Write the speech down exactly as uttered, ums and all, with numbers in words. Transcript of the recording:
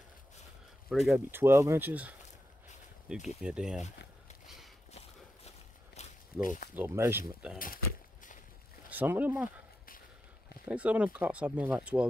But they gotta be twelve inches. You get me a damn little little measurement thing. Some of them are, I think some of them caulks have been like twelve.